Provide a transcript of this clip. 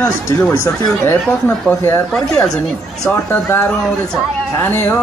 ढिलो भइसक्यो। ए पख्न पख यार, पर्खिहाल्छ नि। चट्ट दारू आउँदैछ, खाने हो।